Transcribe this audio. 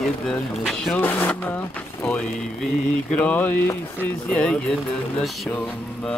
יעדע נשמה, אוי ווי גרויס איז יעדע נשמה.